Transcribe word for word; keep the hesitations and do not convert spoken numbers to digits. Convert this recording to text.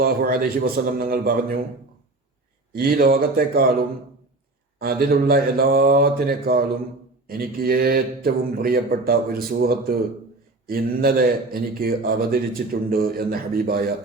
അലൈഹി വസല്ലം തങ്ങൾ പറഞ്ഞു, ഈ ലോകത്തെക്കാളും അതിലുള്ള എല്ലാത്തിനേക്കാളും എനിക്ക് ഏറ്റവും പ്രിയപ്പെട്ട ഒരു സൂറത്ത് ഇന്നലെ എനിക്ക് അവതരിച്ചിട്ടുണ്ട് എന്ന് ഹബീബായ.